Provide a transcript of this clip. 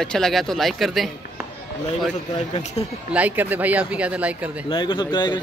अच्छा लगा तो लाइक कर दें। लाइक और सब्सक्राइब कर दें। लाइक कर दें भाई, आप भी कहते हैं लाइक कर दें। लाइक और सब्सक्राइब।